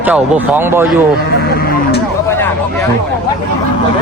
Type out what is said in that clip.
เจ้าบ่ของบ่อยู่